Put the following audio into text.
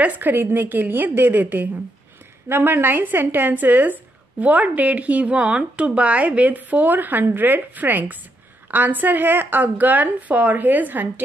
Dress खरीदने के लिए दे देते हैं। Number 9 sentence is, what did he want to buy with 400 francs? Answer है a gun for his hunting.